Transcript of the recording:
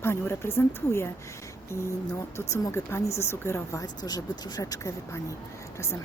Panią reprezentuję. I no, to, co mogę pani zasugerować, to żeby troszeczkę, wie pani, czasem.